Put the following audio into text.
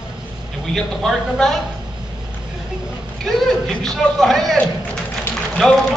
Did we get the partner back? Good. Give yourselves a hand. No.